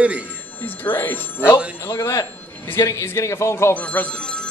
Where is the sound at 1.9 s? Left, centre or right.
Left.